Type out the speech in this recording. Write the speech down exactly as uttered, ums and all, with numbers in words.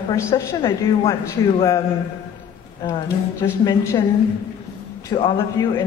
First session, I do want to um, uh, just mention to all of you in